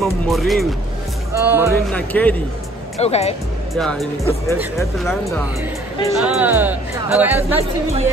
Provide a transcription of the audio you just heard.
Maureen. Maureen Nakedi. Okay. Yeah, it's at London. Okay, it was nice to meet you.